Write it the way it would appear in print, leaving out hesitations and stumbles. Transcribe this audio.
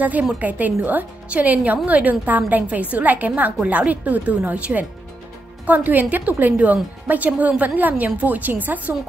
Ra thêm một cái tên nữa, cho nên nhóm người Đường Tam đành phải giữ lại cái mạng của lão để từ từ nói chuyện. Con thuyền tiếp tục lên đường, Bạch Trầm Hương vẫn làm nhiệm vụ trinh sát xung.